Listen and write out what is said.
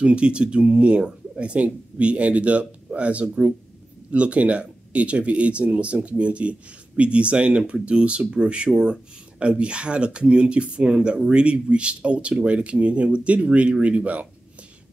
To do more. I think we ended up as a group looking at HIV/AIDS in the Muslim community. We designed and produced a brochure, and we had a community forum that really reached out to the wider community and we did really, really well.